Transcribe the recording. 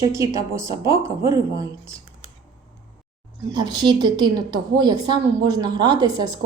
Кіт або собака виривається. Навчіть дитину того, як саме можна гратися з.